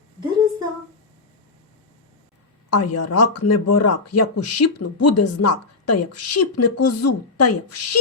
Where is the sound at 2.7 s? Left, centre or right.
Left.